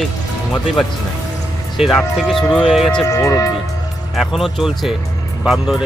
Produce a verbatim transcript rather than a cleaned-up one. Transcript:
ঘুমাতেই পারছি না। সেই রাত থেকে শুরু হয়ে গেছে ভোর অবধি, এখনও চলছে বান্দরের।